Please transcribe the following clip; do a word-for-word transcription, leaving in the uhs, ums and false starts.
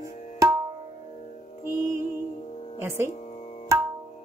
थी, ऐसे।